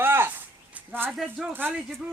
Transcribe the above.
રાજે જ જો ખાલી જેટલું.